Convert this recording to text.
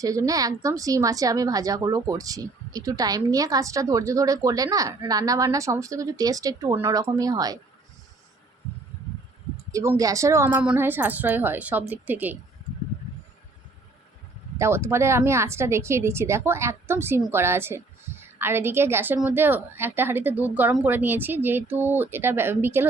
সেই জন্য একদম সিম আছে আমি ভাজাগুলো করছি। একটু টাইম নিয়ে কাজটা ধৈর্য ধরে করলে না রান্না বান্না সমস্ত কিছু টেস্ট একটু অন্যরকমই হয় এবং গ্যাসেরও আমার মনে হয় সাশ্রয় হয় সব দিক থেকেই। তা তোমাদের আমি আঁচটা দেখিয়ে দিচ্ছি, দেখো একদম সিম করা আছে। আর এদিকে গ্যাসের মধ্যে একটা হাঁড়িতে দুধ গরম করে নিয়েছি, যেহেতু এটা বিকেল।